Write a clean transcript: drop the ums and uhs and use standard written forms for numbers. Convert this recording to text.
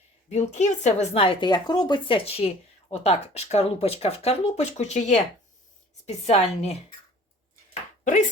Білків, це ви знаєте, як робиться, чи отак шкарлупочка в шкарлупочку, чи є спеціальні.